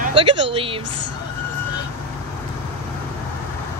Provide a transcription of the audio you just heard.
Look at the leaves.